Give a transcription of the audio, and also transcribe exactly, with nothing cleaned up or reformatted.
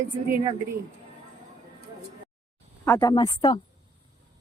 जेजुरी नगरी. आता मस्त.